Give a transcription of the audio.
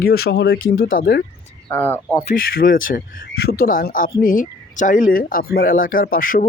শহরে কিন্তু তাদের অফিস রয়েছে। সুতরাং আপনি চাইলে আপনার এলাকার পার্শ্ববর্তী।